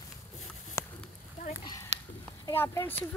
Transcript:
Got it. I got a pair of super.